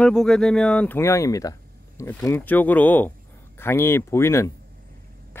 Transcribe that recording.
을 보게 되면 동향입니다. 동쪽으로 강이 보이는.